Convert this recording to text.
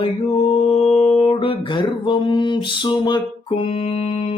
பெருமையோடு கர்வம் சுமக்கும்.